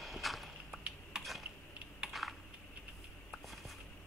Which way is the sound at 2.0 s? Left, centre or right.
Centre.